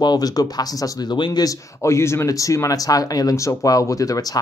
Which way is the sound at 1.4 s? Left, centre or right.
Left.